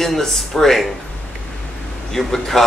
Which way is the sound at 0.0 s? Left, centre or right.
Centre.